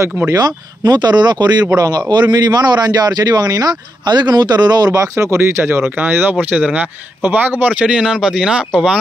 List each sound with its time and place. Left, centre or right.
0.3 s speech: right
1.7 s speech: right
4.9 s speech: right; by 8.6 s centre